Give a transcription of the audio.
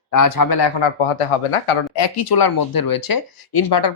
ঝামেলা এখন আর পোহাতে হবে না, কারণ একই চুলার মধ্যে রয়েছে ইনভার্টার।